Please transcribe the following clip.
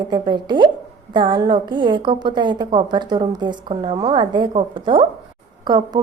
అయితే పెట్టి దానిలోకి ఏ కప్పుతో అయితే కొబ్బరి తురుము తీసుకున్నామో అదే కప్పుతో కప్పు.